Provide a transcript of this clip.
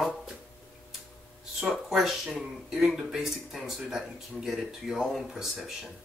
Start questioning even the basic things so that you can get it to your own perception.